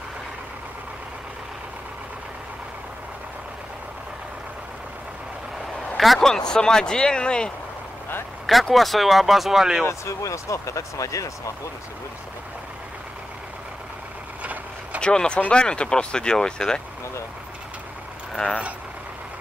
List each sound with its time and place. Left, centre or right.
5.9 s speech: centre
6.2 s speech: centre
8.5 s speech: centre
9.8 s speech: left
14.4 s vehicle: right
15.0 s speech: centre